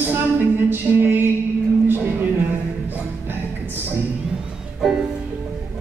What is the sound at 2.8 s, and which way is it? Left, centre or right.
Music, right.